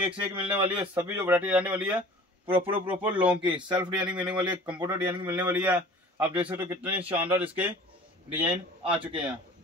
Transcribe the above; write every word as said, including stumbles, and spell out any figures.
एक से एक मिलने वाली है। सभी जो वैरायटी रहने वाली है proper proper long की सेल्फ डिजाइनिंग मिलने वाली है, कंप्यूटर डिजाइनिंग मिलने वाली है। आप देख सकते हो कितने शानदार इसके डिजाइन आ चुके हैं।